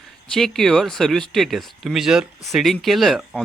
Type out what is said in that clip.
Check your service status. तुम्ही जर seeding केलं.